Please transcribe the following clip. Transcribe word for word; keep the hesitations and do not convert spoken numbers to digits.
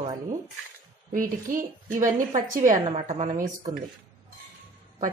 వీటికి ఇవన్నీ పచ్చివే అన్నమాట మనం వేసుకుంది.